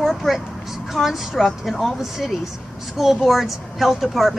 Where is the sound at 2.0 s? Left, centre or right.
Centre.